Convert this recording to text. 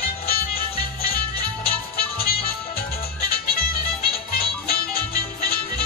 (no speech)